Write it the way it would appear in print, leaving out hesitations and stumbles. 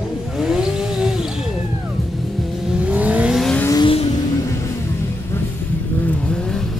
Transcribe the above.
(no speech)